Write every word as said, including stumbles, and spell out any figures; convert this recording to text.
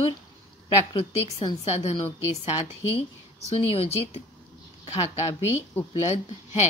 प्राकृतिक संसाधनों के साथ ही सुनियोजित खाका भी उपलब्ध है।